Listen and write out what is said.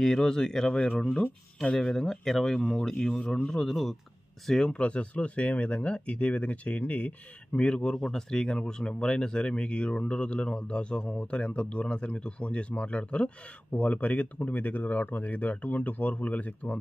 ఈరోజు 22, అదేవిధంగా 23, ఈ 2 రోజులు సేమ్ ప్రాసెస్లో సేమ్ విధంగా ఇదే విధంగా చేయండి. మీరు కోరుకుంటున్న స్త్రీ కానీ పురుషులు ఎవరైనా సరే మీకు ఈ 2 రోజుల్లో వాళ్ళు దాసోహం అవుతారు. ఎంత దూరమైనా సరే మీతో ఫోన్ చేసి మాట్లాడతారు. వాళ్ళు పరిగెత్తుకుంటూ మీ దగ్గరకు రావడం జరిగింది. అటువంటి పవర్ఫుల్ గల శక్తివంతం.